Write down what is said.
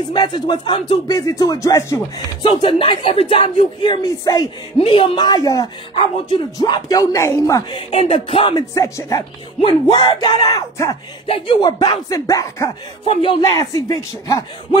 Message was, I'm too busy to address you. So tonight, every time you hear me say Nehemiah, I want you to drop your name in the comment section. When word got out that you were bouncing back from your last eviction, when